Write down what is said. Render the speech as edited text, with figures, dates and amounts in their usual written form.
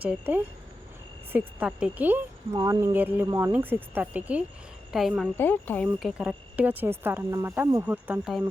అయితే 6:30కి morning, early morning 6:30కి time అంటే టైంకి కరెక్ట్గా చేస్తారన్నమాట ముహూర్తం టైం.